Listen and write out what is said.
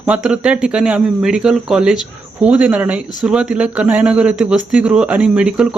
मात्र त्या ठिकाणी आम्ही मेडिकल कॉलेज होऊ देणार नाही. सुरुवातीला कन्हाईनगर येथे वसतिगृह आणि मेडिकल.